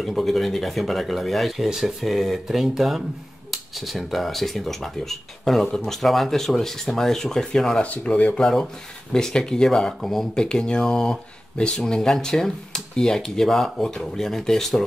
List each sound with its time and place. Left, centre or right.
0.0 s speech: centre
7.8 s speech: left
8.4 s speech: centre